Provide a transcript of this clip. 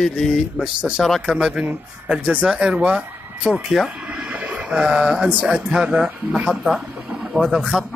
لشراكة ما بين الجزائر وتركيا. أنشأت هذا المحطة وهذا الخط.